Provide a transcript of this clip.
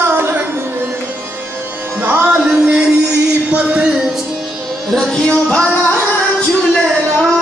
लाल मेरी पत रखियो भला झूलेलाल।